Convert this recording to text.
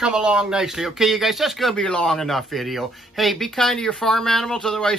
Come along nicely. Okay, you guys, that's going to be a long enough video. Hey, be kind to your farm animals, otherwise